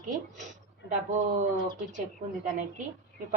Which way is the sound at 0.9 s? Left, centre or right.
Right.